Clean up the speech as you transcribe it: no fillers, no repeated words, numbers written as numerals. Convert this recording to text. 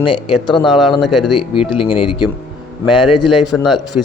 പിന്നെ എത്ര നാളാണെന്ന് കരുതി വീട്ടിലിങ്ങനെ ഇരിക്കും. മാരേജ് ലൈഫ് എന്നാൽ.